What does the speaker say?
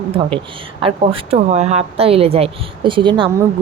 ধরে আর কষ্ট হয়, হাতটাও এলে যায়। তো সেই জন্য আমি।